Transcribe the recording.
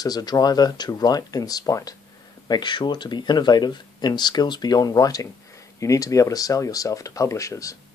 As a driver to write in spite. Make sure to be innovative in skills beyond writing. You need to be able to sell yourself to publishers.